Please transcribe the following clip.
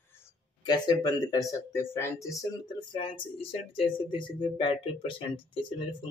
कैसे बंद कर सकते हैं फ्रेंड्स। जैसे मतलब फ्रेंड्स इसे जैसे देख सकते हैं बैटरी परसेंटेज, जैसे मेरे फ़ोन।